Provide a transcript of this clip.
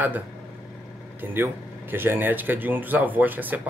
Entendeu? Que é genética de um dos avós que é separada.